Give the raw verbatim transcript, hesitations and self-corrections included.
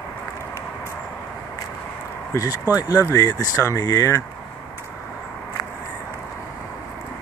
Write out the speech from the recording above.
Which is quite lovely at this time of year.